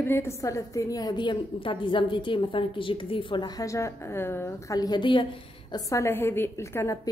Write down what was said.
بنات الصاله الثانية هذه نتاع des invités، مثلا كي يجيك ضيف ولا حاجة، خلي هذه الصاله هذه ال canapé.